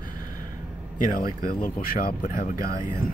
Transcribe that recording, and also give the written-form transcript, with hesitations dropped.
You know, like the local shop would have a guy in.